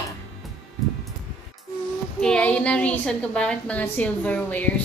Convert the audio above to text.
Kaya yun ang reason kung bakit mga silverware.